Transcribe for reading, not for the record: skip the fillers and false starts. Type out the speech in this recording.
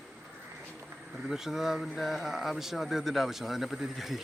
പ്രതിപക്ഷ നേതാവിന്റെ ആവശ്യം അദ്ദേഹത്തിന്റെ ആവശ്യം, അതിനെപ്പറ്റി എനിക്കറിയില്ല.